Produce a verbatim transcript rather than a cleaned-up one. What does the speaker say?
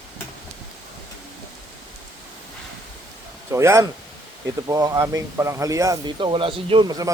So yan, ito po ang aming pananghalian. Dito wala si June, masama.